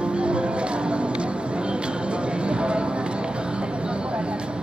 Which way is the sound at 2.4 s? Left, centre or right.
Right.